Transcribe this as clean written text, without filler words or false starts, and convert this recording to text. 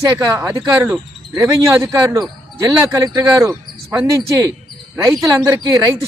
శాఖ అధికారులు, రెవెన్యూ అధికారులు, జిల్లా కలెక్టర్ గారు స్పందించి రైతులందరికీ రైతు